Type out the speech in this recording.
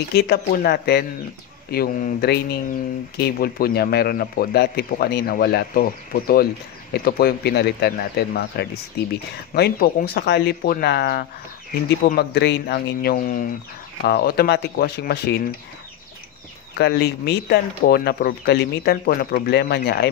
Kikita po natin yung draining cable po niya, meron na po. Dati po kanina wala to, putol. Ito po yung pinalitan natin, mga ka-RDC TV. Ngayon po, kung sakali po na hindi po mag-drain ang inyong automatic washing machine, kalimitan po na problema niya ay